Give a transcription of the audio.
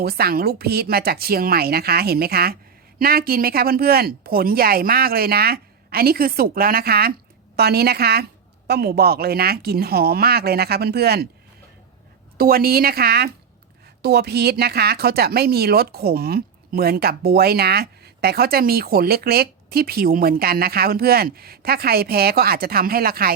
สั่งลูกพีชมาจากเชียงใหม่นะคะ เห็นไหมคะ น่ากินไหมคะเพื่อนๆ ผลใหญ่มากเลยนะ อันนี้คือสุกแล้วนะคะ ตอนนี้นะคะป้าหมูบอกเลยนะกลิ่นหอมมากเลยนะคะเพื่อนๆ ตัวนี้นะคะ ตัวพีชนะคะเขาจะไม่มีรสขมเหมือนกับบ๊วยนะ แต่เขาจะมีขนเล็กๆ ที่ผิวเหมือนกันนะคะเพื่อนๆ ถ้าใครแพ้ก็อาจจะทำให้ระคาย